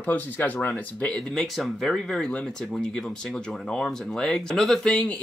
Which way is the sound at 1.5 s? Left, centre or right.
Centre.